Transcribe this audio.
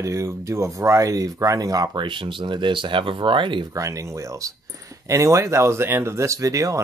To do a variety of grinding operations than it is to have a variety of grinding wheels. Anyway, that was the end of this video, and